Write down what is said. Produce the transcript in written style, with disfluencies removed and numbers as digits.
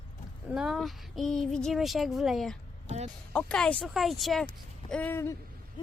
No i widzimy się, jak wleję. Okej, słuchajcie.